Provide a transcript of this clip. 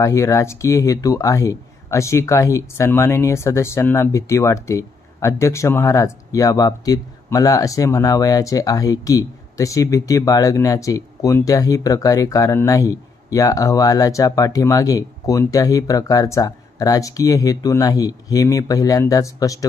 काही राजकीय हेतू आहे अशी काही सन्माननीय सदस्यांना भीती वाटते. अध्यक्ष महाराज, या बाबतीत मला असे म्हणावयाचे आहे की तशी भीती बाळगण्याचे कोणत्याही प्रकारे कारण नाही. या अहवालाच्या पाठीमागे कोणत्याही प्रकारचा राजकीय हेतू नाही हे मी पहिल्यांदाच स्पष्ट.